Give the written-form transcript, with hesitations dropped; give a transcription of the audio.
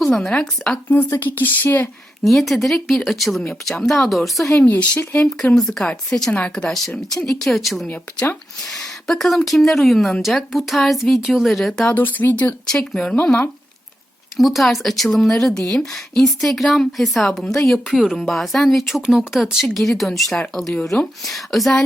Kullanarak aklınızdaki kişiye niyet ederek bir açılım yapacağım. Daha doğrusu hem yeşil hem kırmızı kartı seçen arkadaşlarım için iki açılım yapacağım. Bakalım kimler uyumlanacak? Bu tarz videoları, daha doğrusu video çekmiyorum ama bu tarz açılımları diyeyim, Instagram hesabımda yapıyorum bazen ve çok nokta atışı geri dönüşler alıyorum. Özellikle